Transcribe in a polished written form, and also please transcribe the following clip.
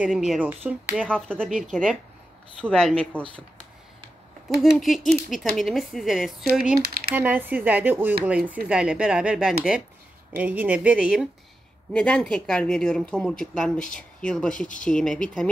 Serin bir yer olsun ve haftada bir kere su vermek olsun. Bugünkü ilk vitaminimi sizlere söyleyeyim. Hemen sizler de uygulayın. Sizlerle beraber ben de yine vereyim. Neden tekrar veriyorum tomurcuklanmış yılbaşı çiçeğime vitamin?